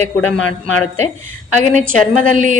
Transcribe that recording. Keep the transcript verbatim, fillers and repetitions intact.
ಕೂಡ ಮಾಡುತ್ತೆ. ಹಾಗೆಯೇ ಚರ್ಮದಲ್ಲಿ.